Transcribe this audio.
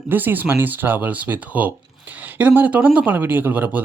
This is Mani's Travels with Hope. இது மாதிரி தொடர்ந்து பல வீடியோக்கள் வரப்போகுது.